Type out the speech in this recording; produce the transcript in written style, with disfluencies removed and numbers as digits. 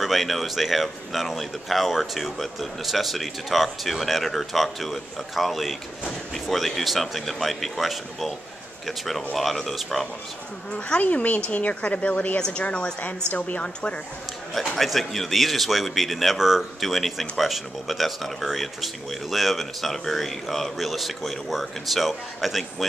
Everybody knows they have not only the power to, but the necessity to talk to an editor, talk to a colleague before they do something that might be questionable, gets rid of a lot of those problems. Mm-hmm. How do you maintain your credibility as a journalist and still be on Twitter? I think, the easiest way would be to never do anything questionable, but that's not a very interesting way to live, and it's not a very realistic way to work. And so I think when